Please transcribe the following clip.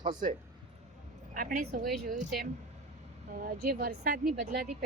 થશે. આપણે સૌએ જોયું તેમ જે વરસાદની બદલાતી